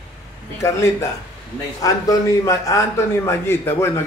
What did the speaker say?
Y Carlita. Anthony Mayita. Bueno,